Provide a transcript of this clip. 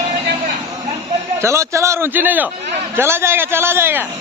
चलो चलो, रुंची नहीं जाओ, चला जाएगा, चला जाएगा।